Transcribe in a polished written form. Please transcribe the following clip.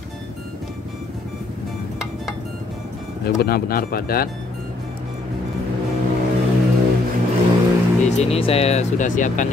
Benar-benar padat. Di sini saya sudah siapkan.